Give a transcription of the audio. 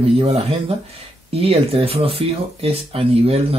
Me lleva la agenda, y el teléfono fijo es a nivel